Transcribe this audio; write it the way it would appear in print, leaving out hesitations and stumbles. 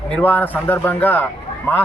నిర్వహణ సందర్భంగా మా.